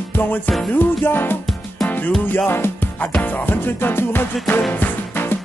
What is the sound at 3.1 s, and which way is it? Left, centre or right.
Music, left.